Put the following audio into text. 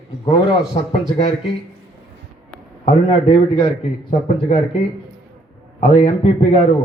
గౌరవ సర్పంచ్ గారికి, అరుణ డేవిడ్ గారికి, సర్పంచ్ గారికి, అలాగే ఎంపీపీ గారు.